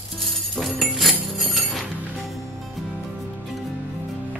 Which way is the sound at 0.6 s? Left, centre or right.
Centre.